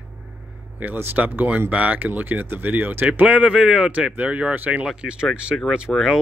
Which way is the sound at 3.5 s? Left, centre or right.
Centre.